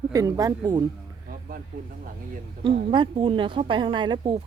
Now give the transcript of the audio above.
มันเป็นบ้านปูน ครับบ้านปูนทั้งหลังเย็นสบาย บ้านปูนเนอะเข้าไปข้างในแล้วปู